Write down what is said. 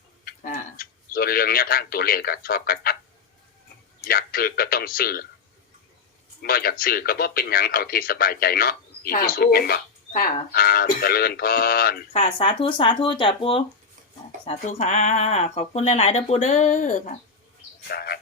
ค่ะ ส่วนเรื่องแนวทางตัวเลขก็ชอบก็จัด อยากถืกก็ต้องซื้อ บ่อยากซื้อก็บ่เป็นหยัง เอาที่สบายใจเนาะ ดีที่สุด ค่ะ แม่นบ่ ค่ะ เจริญพร ค่ะ สาธุ สาธุจ้ะปู่ สาธุค่ะ ขอบคุณหลายๆ เด้อปู่เด้อค่ะ สา